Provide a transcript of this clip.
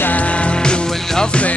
Doing nothing.